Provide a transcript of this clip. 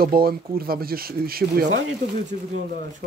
Tobołem, kurwa, będziesz się bujał. Fajnie to będzie wyglądać.